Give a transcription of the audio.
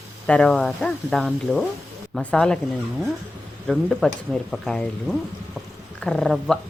తర్వాత దానిలో మసాలాకి నేను 2 పచ్చిమిరపకాయలు, ఒక్క రవ్వ.